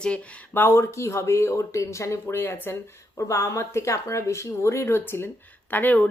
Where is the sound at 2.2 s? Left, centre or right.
Left.